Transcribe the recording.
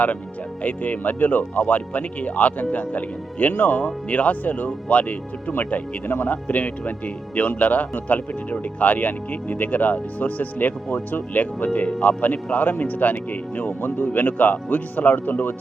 ప్రారంభించారు. అయితే మధ్యలో ఆ వారి పనికి ఆటంకం కలిగింది. ఎన్నో నిరాశలు వారి చుట్టుముట్టాయి. ఈ దినమున ప్రియమైనటువంటి దేవుని, నువ్వు తలపెట్టేటువంటి కార్యానికి నీ దగ్గర రిసోర్సెస్ లేకపోవచ్చు, లేకపోతే ఆ పని ప్రారంభించడానికి నువ్వు ముందు వెనుక ఊగిసలాడుతుండవచ్చు.